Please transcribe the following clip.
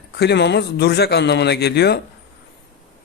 Klimamız duracak anlamına geliyor.